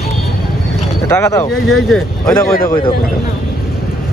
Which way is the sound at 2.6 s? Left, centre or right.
Centre.